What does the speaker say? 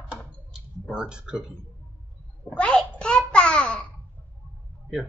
Burnt cookie. Great pepper. Here.